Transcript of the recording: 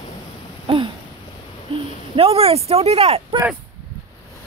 No, Bruce, don't do that. Bruce!